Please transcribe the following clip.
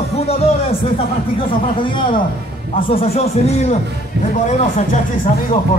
Fundadores de esta prestigiosa fraternidad, Asociación Civil de Morenos Achachis, amigos por